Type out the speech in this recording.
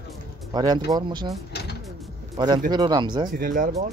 Varianti bormi mashina? Varianti beraveramiz, a? Sidenlari bor.